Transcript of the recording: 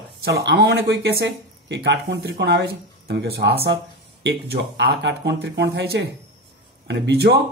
ચાલો, આમાં મને કોઈ કહેશે કે કાટકોણ ત્રિકોણ આવે છે? તમે કહેશો હા સર, એક જો આ કાટકોણ ત્રિકોણ થાય છે અને બીજો.